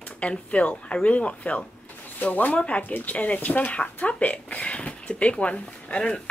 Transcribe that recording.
And fill. I really want fill. So one more package, and it's from Hot Topic. It's a big one. I don't.